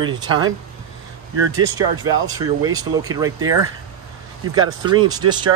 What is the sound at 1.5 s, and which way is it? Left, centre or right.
Speech, centre.